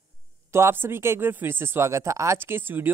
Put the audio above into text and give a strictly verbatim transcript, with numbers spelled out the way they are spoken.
तो आप सभी का एक बार फिर से स्वागत है आज के इस वीडियो।